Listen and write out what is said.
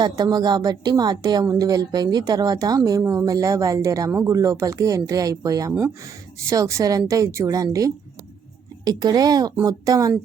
అత్తమ్మ కాబట్టి మా అత్తయ్య ముందు వెళ్ళిపోయింది. తర్వాత మేము మెల్లగా బయలుదేరాము. గుడి లోపలికి ఎంట్రీ అయిపోయాము. సో ఒకసారి అంతా ఇది చూడండి. ఇక్కడే మొత్తం అంతా.